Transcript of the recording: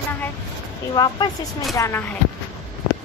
है, फिर वापस इसमें जाना है।